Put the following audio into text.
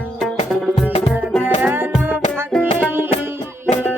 দিয়া গেল ফাঁকি।